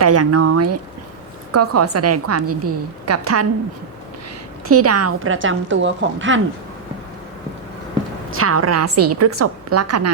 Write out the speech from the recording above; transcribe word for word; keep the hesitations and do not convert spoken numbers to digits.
แต่อย่างน้อย ก็ขอแสดงความยินดีกับท่าน ที่ดาวประจำตัวของท่าน ชาวราศีพฤษภลัคนา